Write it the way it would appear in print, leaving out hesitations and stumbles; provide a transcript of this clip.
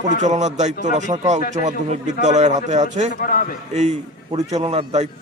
পরিচালনার দায়িত্ব রসাখোয়া উচ্চ মাধ্যমিক বিদ্যালয়ের হাতে আছে। এই পরিচালনার দায়িত্ব।